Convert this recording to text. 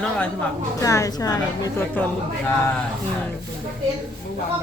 น้องอะไรที่มา ใช่ใช่มีตัวตน ใช่ใช่ อืม